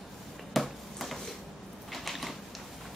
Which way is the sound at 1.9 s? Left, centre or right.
Centre.